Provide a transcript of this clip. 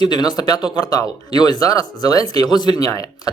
95-го кварталу. І ось зараз Зеленський його звільняє. А